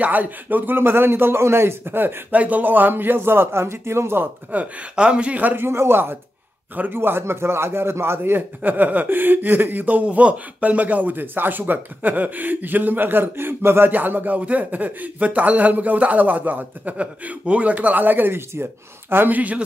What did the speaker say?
حاجة. لو تقول لهم مثلا يطلعوا نايس، لا يطلعوا، اهم شيء الزلط، اهم شيء تيلهم زلط، اهم شيء يخرجوا معه واحد، يخرجوا واحد مكتب العقارات مع ذيه يطوفه بالمقاوته ساعة الشقق، يشل غير مفاتيح المقاوته، يفتح لها المقاوته على واحد واحد، وهو يلقط العلاقة اللي يشتيها. اهم شيء يشل.